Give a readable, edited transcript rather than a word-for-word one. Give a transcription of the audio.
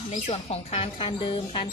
ในส่วนของคานคานเดิมคาน